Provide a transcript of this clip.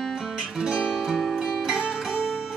(no speech)